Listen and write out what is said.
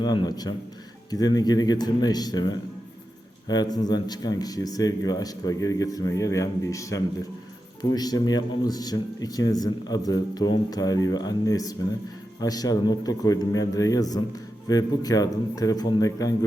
Anlatacağım. Gideni geri getirme işlemi hayatınızdan çıkan kişiyi sevgi ve aşkla geri getirmeye yarayan bir işlemdir. Bu işlemi yapmamız için ikinizin adı, doğum tarihi ve anne ismini aşağıda nokta koyduğum yerlere yazın ve bu kağıdın telefonun ekran